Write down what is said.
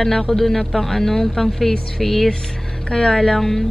Na ako doon na pang ano, pang face-face. Kaya lang,